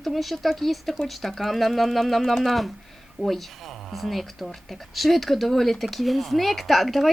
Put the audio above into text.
Тому що так їсти хочу. Так, ам нам нам нам нам нам нам. Ой, зник тортик. Швидко доволі таки він зник. Так, давай.